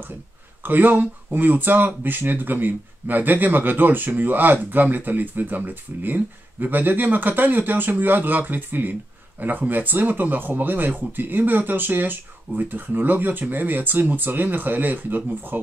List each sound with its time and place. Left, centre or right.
0.7 s speech: right